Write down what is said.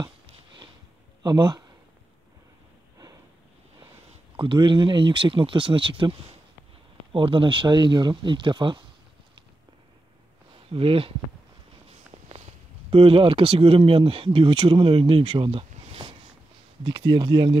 Ama Gudauri'nin en yüksek noktasına çıktım. Oradan aşağıya iniyorum ilk defa. Ve böyle arkası görünmeyen bir uçurumun önündeyim şu anda. Dik diğerleri.